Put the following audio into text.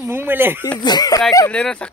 मुंह में ले। सब्सक्राइब कर लेना।